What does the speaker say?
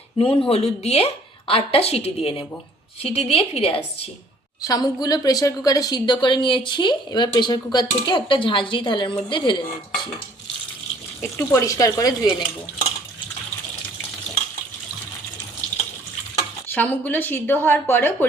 নুন হলুদ দিয়ে 8টা সিটি দিয়ে নেব। সিটি দিয়ে ফিরে আসছি। শামুকগুলো প্রেশার কুকারে সিদ্ধ করে নিয়েছি। এবার প্রেশার কুকার থেকে একটা ঝাঁঝরি থালার মধ্যে ঢেলে নিচ্ছি। একটু পরিষ্কার করে ধুয়ে নেব। শামুকগুলো সিদ্ধ হওয়ার পরে।